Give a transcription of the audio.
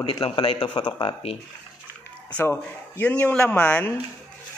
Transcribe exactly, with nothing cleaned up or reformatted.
Ulit lang pala ito, photocopy. So, yun yung laman.